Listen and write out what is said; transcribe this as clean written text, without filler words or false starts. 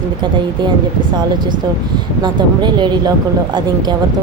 కదా ఇది అని చెప్పేసి ఆలోచిస్తూ, నా తమ్ముడే లేడీ లోకంలో, అది ఇంకెవరితో.